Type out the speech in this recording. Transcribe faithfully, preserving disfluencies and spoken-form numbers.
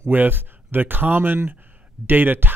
with the common data